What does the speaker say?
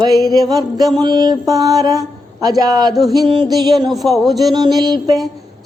వైరివర్గముల్ పార అజాదు హిందుయను ఫౌజును నిల్పే.